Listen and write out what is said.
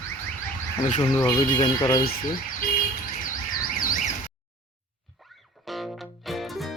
অনেক সুন্দরভাবে ডিজাইন করা হয়েছে।